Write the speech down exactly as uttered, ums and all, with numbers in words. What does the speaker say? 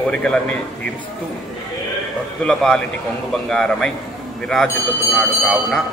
కోరికలన్నీ తీరుస్తూ భక్తుల పాలిటి కొంగు బంగారమై విరాజిల్లుతున్నాడు. కావున.